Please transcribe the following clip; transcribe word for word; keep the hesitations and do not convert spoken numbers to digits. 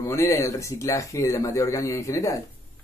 Carbonera y el reciclaje de la materia orgánica en general.